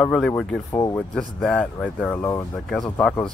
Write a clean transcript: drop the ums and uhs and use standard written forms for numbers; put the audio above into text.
I really would get full with just that right there alone. The queso tacos